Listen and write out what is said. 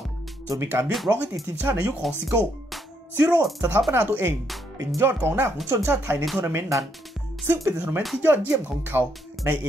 จนมีการเรียกร้องให้ติดทีมชาติในยุคของซิโก้ ซิโรจน์สถาปนาตัวเองเป็นยอดกองหน้าของชนชาติไทยในทัวร์นาเมนต์นั้น ซึ่งเป็นทัวร์นาเมนต์ที่ยอดเยี่ยมของเขาใน